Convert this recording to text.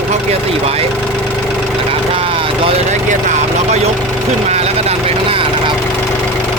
เข้าเกียร์4ไว้ นะครับถ้าเราจะใช้เกียร์3เราก็ยกขึ้นมาแล้วก็ดันไปข้างหน้านะครับ